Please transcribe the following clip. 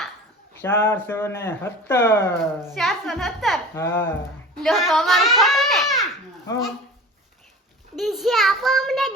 417. 417. હા. લ્યો, તો અમારું ખોટું ને. હા. ડીસી આપો અમને.